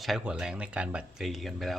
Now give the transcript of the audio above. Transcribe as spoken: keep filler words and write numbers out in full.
ใช้หัวแรงในการบัดกรีกันไปแล้ว